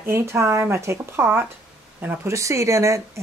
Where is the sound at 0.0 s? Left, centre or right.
Right.